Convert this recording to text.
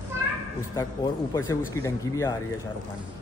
उस तक, और ऊपर से उसकी डंकी भी आ रही है शाहरुख खान की।